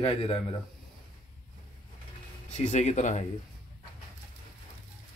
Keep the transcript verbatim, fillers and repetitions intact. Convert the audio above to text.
दिखाई दे रहा है मेरा, शीशे की तरह है ये।